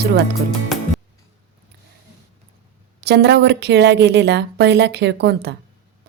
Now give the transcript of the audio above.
सुरुवात करू. चंद्रावर खेळला गेलेला पहिला खेळ कोणता?